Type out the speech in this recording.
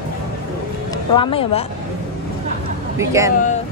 Rame ya, Mbak? Weekend.